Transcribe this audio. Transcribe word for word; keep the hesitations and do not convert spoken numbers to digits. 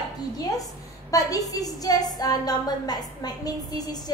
Tedious, but this is just uh, normal maths. Means this is just.